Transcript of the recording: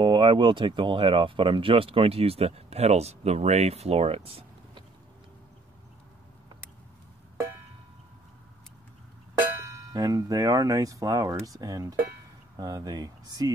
I will take the whole head off, but I'm just going to use the petals, the ray florets. And they are nice flowers, and they